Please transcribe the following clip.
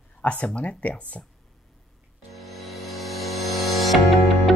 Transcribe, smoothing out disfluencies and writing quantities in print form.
A semana é tensa.